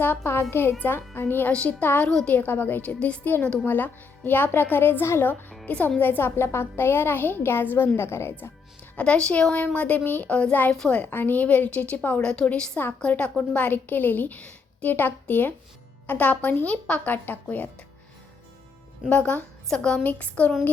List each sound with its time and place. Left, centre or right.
0.5 s a child's voice: left
2.0 s speech: centre
2.3 s a child's voice: left
2.9 s a woman's voice: centre
3.7 s a child's voice: left
6.0 s a child's voice: left
9.0 s speech: centre
9.7 s a woman's voice: left
12.2 s a woman's voice: centre; by 17.7 s left
19.0 s a woman's voice: left
20.0 s a woman's voice: left